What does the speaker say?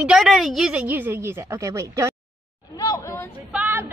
Don't use it, use it, use it. Okay, wait, don't. No, it was $5.